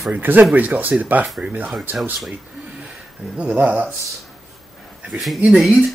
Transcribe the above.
Because everybody's got to see the bathroom in a hotel suite. And look at that, that's everything you need.